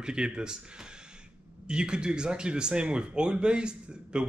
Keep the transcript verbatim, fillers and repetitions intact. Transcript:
Replicate this. You could do exactly the same with oil-based, but